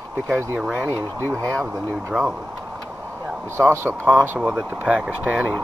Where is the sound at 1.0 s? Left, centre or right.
Right.